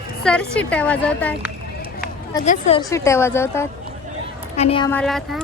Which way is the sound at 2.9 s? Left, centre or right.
Centre.